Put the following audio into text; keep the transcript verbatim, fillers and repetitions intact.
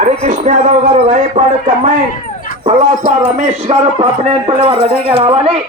హరికృష్ణ యాదవ్ గారు రాయపాడు కమ్మాయి, పలాస రమేష్ గారు పాపినేనిపల్లి వారు రెడీగా రావాలి.